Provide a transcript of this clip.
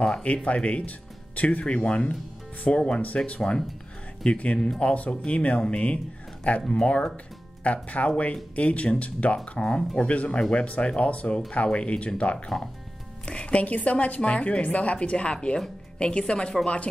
858-231-4161. You can also email me at mark@powayagent.com or visit my website also, powayagent.com. Thank you so much, Mark. Thank you, Amy. We're so happy to have you. Thank you so much for watching.